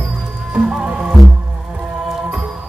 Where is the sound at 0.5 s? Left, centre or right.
Centre.